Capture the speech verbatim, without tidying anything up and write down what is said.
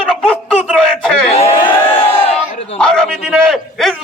প্রস্তুত রয়েছে। আগামী দিনে।